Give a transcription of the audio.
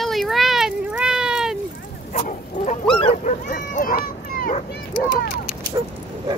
Lily, run, run!